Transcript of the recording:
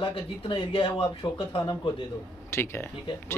का जितना एरिया है वो आप शौकत खानम को दे दो। ठीक है। ठीक है।